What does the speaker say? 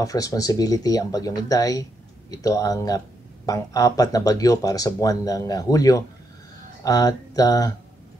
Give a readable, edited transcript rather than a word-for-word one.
Of responsibility ang Bagyong Inday. Ito ang pang-apat na bagyo para sa buwan ng Hulyo. At